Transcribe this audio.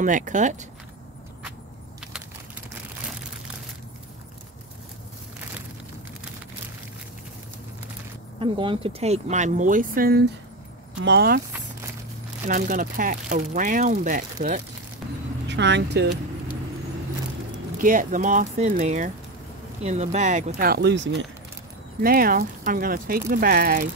On that cut. I'm going to take my moistened moss and I'm going to pack around that cut, trying to get the moss in there in the bag without losing it. Now I'm going to take the bag.